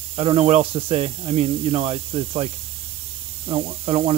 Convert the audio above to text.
I don't know what else to say. I mean, you know, it's like, I don't want to.